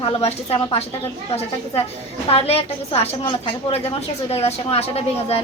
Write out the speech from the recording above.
ভালোবাসতে চায়, আমার পাশে থাকতে চায়, তাহলে একটা কিছু আশা মনে থাকে। পরে যখন সে চলে যায়, সেখন আশাটা ভেঙে যায়।